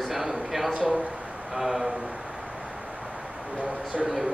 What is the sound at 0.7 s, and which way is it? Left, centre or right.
Speech, right.